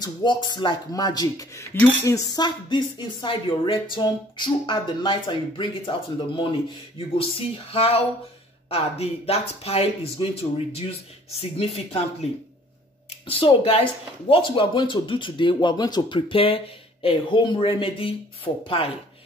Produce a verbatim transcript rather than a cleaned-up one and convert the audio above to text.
Works like magic. You insert this inside your rectum throughout the night and you bring it out in the morning. You go see how uh, the that pile is going to reduce significantly. So guys, what we are going to do today, we are going to prepare a home remedy for pile.